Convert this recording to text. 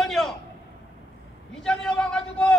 이 자리에 와가지고.